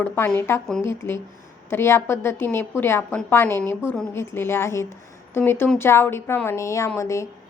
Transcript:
पाणी टाकून घेतले. तर या पद्धतीने पुऱ्या आपण पाण्याने भरून घेतलेल्या आहेत. तुम्ही तुमच्या आवडीप्रमाणे यामध्ये.